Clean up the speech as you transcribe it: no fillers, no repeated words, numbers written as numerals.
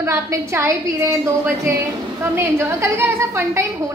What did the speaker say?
रात में चाय पी रहे हैं 2 बजे, तो हमने एंजॉय, कभी कभी ऐसा फन टाइम हो।